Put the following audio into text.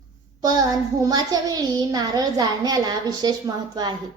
पण होमाच्या वेळी नारळ जाळण्याला विशेष महत्त्व आहे.